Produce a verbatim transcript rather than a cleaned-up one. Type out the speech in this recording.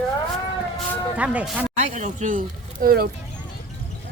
ทำเลยทำ ไอ้ก็เราซื้อ เออเรา